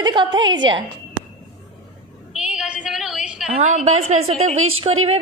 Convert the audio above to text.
କଥା ହେଇଯା। ଠିକ ଅଛି, ସେମାନେ ୱିଶ। ହଁ, ବାସ୍ ବାସ୍, ତତେ ୱିଶ୍ କରିବେ।